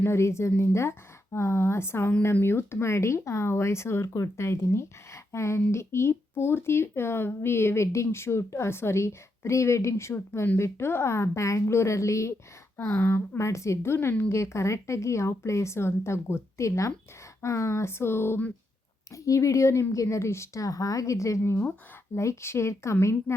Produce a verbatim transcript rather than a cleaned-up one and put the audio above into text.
ಅನ್ನೋ ರೀಸನ್ನಿಂದ ಸಾಂಗ್ನ ಮ್ಯೂಟ್ ಮಾಡಿ voice over ಕೊಡ್ತಾಯಿದ್ದೀನಿ. And ಈ ಪೂರ್ತಿ wedding shoot, sorry, pre wedding shoot ಬಂದುಬಿಟ್ಟು ಬ್ಯಾಂಗ್ಳೂರಲ್ಲಿ ಮಾಡಿಸಿದ್ದು. ನನಗೆ ಕರೆಕ್ಟಾಗಿ ಯಾವ ಪ್ಲೇಸು ಅಂತ ಗೊತ್ತಿಲ್ಲ. ಸೊ ಈ ವಿಡಿಯೋ ನಿಮ್ಗೆ ಏನಾದ್ರು ಇಷ್ಟ ಆಗಿದ್ದರೆ ನೀವು ಲೈಕ್, ಶೇರ್, ಕಮೆಂಟ್ನ.